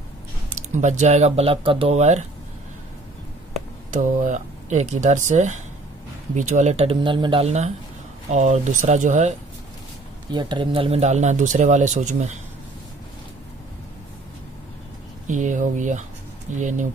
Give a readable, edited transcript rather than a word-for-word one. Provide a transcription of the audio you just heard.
बच जाएगा बल्ब का दो वायर, तो एक इधर से बीच वाले टर्मिनल में डालना है और दूसरा जो है ये टर्मिनल में डालना है दूसरे वाले स्विच में। ये हो गया, ये न्यू।